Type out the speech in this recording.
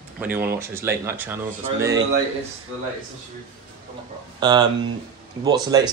When you want to watch those late night channels, that's me. The latest issue we've come across. What's the latest?